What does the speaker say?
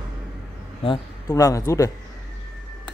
Đấy, tuk năng này rút đây.